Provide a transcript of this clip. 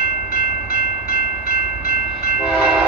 (no speech)